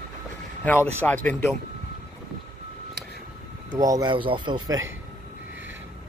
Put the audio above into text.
And all this side's been done. The wall there was all filthy.